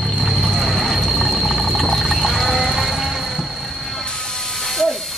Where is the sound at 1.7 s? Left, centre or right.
Centre.